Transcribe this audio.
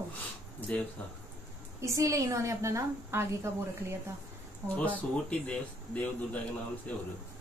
देव था, इसीलिए इन्होंने अपना नाम आगे का वो रख लिया था। और सूट ही देव दुर्गा के नाम से हो रहा।